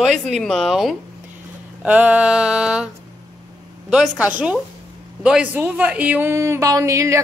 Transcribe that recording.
Dois limão, dois caju, dois uva e um baunilha.